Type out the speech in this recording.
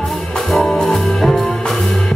(no speech)